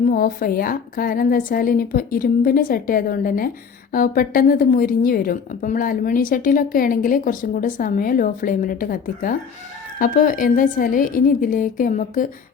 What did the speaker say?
Of ചെയ്യുക. കാരണം എന്താ വെച്ചാൽ ഇനിയിപ്പോൾ ഇരുമ്പിന്റെ ചട്ടി ആയതുകൊണ്ട് തന്നെ പെട്ടെന്ന് ഇത് മുരിഞ്ഞ് വരും. അപ്പോൾ നമ്മൾ അലുമിനിയം ചട്ടിയിലൊക്കെ ആണെങ്കിൽ കുറച്ചും കൂടെ സമയം ലോ ഫ്ലെയിമിലിട്ട് കത്തിക്കുക. അപ്പോൾ എന്താ വെച്ചാൽ ഇനി ഇതിലേക്ക് നമുക്ക്